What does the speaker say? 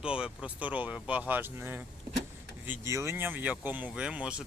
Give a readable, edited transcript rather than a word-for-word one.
Чудове просторове багажне відділення, в якому ви можете